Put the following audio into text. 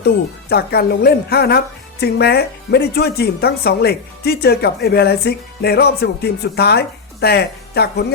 ตูจากการลงเล่น 5 นัด ถึงแม้ไม่ได้ช่วยทีมทั้ง 2 เลกที่เจอกับเอเบไลซิกในรอบ 16 ทีมสุดท้าย แต่จากผล